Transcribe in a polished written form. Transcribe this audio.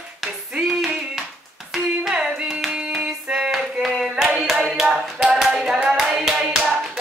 Que sí, sí me dice que la ira ira, la ira ira, la ira ira.